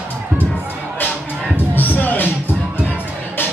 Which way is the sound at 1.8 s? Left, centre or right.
Left.